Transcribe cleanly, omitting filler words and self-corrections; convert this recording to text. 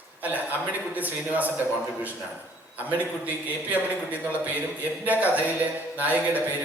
അല്ല, അമ്മിണിക്കുട്ടി ശ്രീനിവാസന്റെ കോൺട്രിബ്യൂഷനാണ്. Amminikutty, KP Amminikutty എന്നുള്ള പേരും എന്റെ കഥയിലെ നായികയുടെ പേരും.